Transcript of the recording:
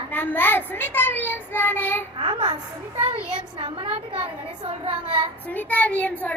நம்ம சுனிதா வில்லியம்ஸ் தானே? ஆமா, சுனிதா வில்லியம்ஸ் நம்ம நாட்டுக்காரங்கன்னு சொல்றாங்க. சுனிதா வில்லியம்ஸோட.